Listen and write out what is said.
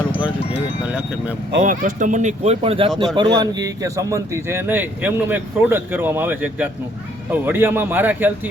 ચાલુ કરી દીધું એવી રીતના લખી મેં. હવે કસ્ટમરની કોઈ પણ જાતની ખબર છે. પરવાનગી કે સંમતિ છે નહીં, એમનું એક ફ્રોડ જ કરવામાં આવે છે એક જાતનું. હવે વડિયામાં મારા ખ્યાલથી.